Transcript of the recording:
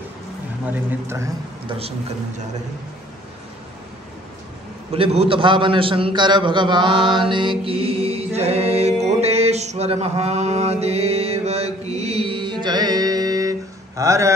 हमारे मित्र हैं, दर्शन करने जा रहे हैं। बोले भूत भावन शंकर भगवान की जय, कोटेश्वर महादेव की जय, हर।